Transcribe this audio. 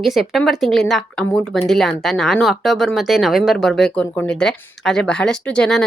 September ತಿಂಗಳಿಂದ amount ಬಂದಿಲ್ಲ ಅಂತ. ನಾನು ಅಕ್ಟೋಬರ್ ಮತ್ತು ನವೆಂಬರ್ ಬರಬೇಕು ಅಂದ್ಕೊಂಡಿದ್ದೆ, ಆದರೆ ಬಹಳಷ್ಟು ಜನ.